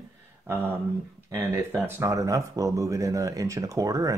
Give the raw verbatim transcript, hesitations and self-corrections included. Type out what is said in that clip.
Um, and if that's not enough, we'll move it in an inch and a quarter. And